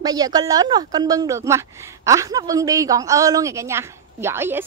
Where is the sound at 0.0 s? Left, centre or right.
Centre.